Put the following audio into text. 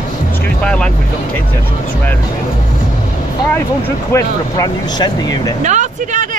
Excuse my language, not kids, I shouldn't be swearing really. 500 quid for a brand new sender unit. Naughty Daddy!